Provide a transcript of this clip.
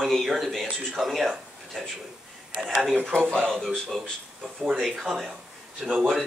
A year in advance who's coming out, potentially, and having a profile of those folks before they come out to know what